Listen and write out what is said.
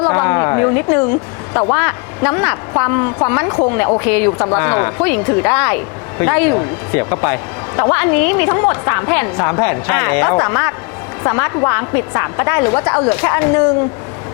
ระวังหนีบนิ้วนิดนึง แต่ว่าน้ำหนักความมั่นคงเนี่ยโอเคอยู่สำหรับหนูผู้หญิงถือได้ได้อยู่ เสียบเข้าไป แต่ว่าอันนี้มีทั้งหมด 3 แผ่น 3 แผ่นใช่แล้ว ก็สามารถวางปิด 3 ก็ได้หรือว่าจะเอาเหลือแค่อันนึง